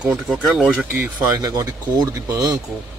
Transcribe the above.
Encontra em qualquer loja que faz negócio de couro, de banco.